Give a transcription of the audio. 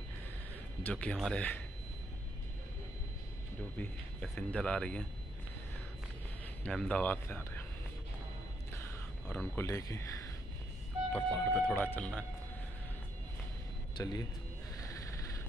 जो कि हमारे जो भी पैसेंजर आ रही हैं अहमदाबाद से आ रहे हैं, और उनको लेके ऊपर पहाड़ पे थोड़ा चलना है। चलिए।